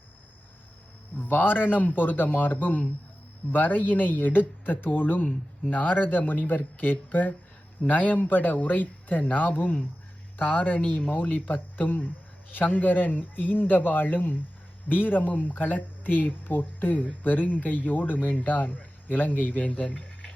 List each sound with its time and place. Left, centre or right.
1.2 s speech: left